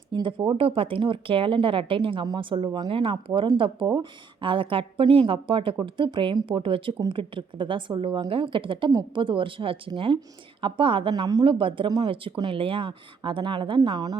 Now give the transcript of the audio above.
இந்த ஃபோட்டோ பார்த்திங்கன்னா ஒரு கேலண்டர் அட்டைன்னு எங்கள் அம்மா சொல்லுவாங்க. நான் பிறந்தப்போ அதை கட் பண்ணி எங்கள் அப்பாட்ட கொடுத்து ஃப்ரேம் போட்டு வச்சு கும்பிட்டுட்டு இருக்கிறதா சொல்லுவாங்க. கிட்டத்தட்ட 30 வருஷம் ஆச்சுங்க. அப்போ அதை நம்மளும் பத்திரமா வச்சுக்கணும் இல்லையா? அதனால தான் நானும்.